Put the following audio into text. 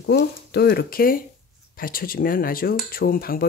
그리고 또 이렇게 받쳐주면 아주 좋은 방법.